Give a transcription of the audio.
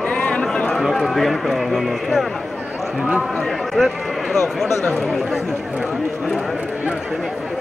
కొద్దిగా వెనక్కి రావాలి. ఫోటోగ్రాఫర్.